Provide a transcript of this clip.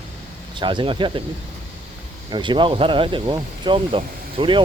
잘 생각해야 됩니다. 양심하고 살아가야 되고 좀 더 두려워.